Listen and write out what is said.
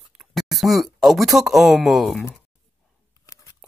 We took.